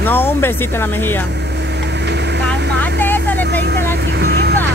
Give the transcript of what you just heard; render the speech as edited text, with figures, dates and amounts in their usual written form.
No, un besito en la mejilla. Calmate, eso le pediste a la chiquita.